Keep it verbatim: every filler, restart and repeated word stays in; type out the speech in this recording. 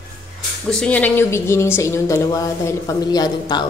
Gusto niya ng new beginning sa inyong dalawa dahil pamilyadong tao.